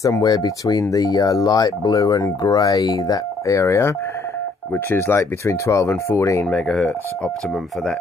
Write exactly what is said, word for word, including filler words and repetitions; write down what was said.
Somewhere between the uh, light blue and grey, that area, which is like between twelve and fourteen megahertz optimum for that.